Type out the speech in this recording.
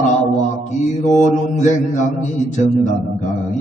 기도 중생장이 청단가.